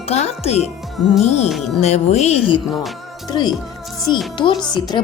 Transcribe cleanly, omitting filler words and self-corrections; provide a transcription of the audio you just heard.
Шукати? Ні, невигідно. 3. В цій точці треба.